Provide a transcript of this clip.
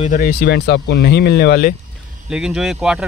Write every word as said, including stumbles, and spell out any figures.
इधर AC vents आपको नहीं मिलने वाले, लेकिन जो ये क्वार्टर।